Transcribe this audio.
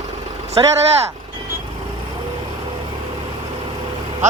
ಸರಿ ರವೆ.